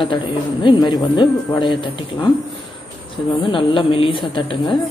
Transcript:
தடவி வந்து இந்த மாதிரி வந்து வடையை தட்டிக்கலாம். ஸோ இது வந்து நல்லா மெலிசாக தட்டுங்க.